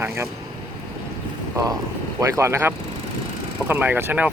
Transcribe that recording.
ครับ ก็ไว้ก่อนนะครับ พบกันใหม่กับ channel.